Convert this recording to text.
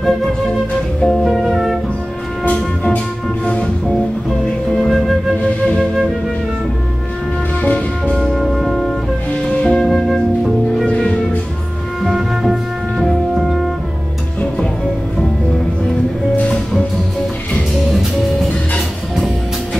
(no speech)